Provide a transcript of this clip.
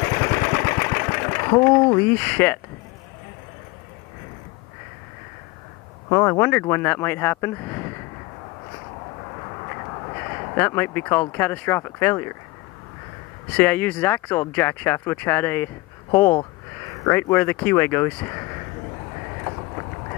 Holy shit. Well, I wondered when that might happen. That might be called catastrophic failure. See, I used Zach's old jackshaft, which had a hole right where the keyway goes.